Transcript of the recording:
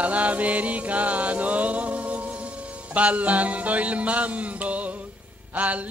L'americano, ballando il mambo.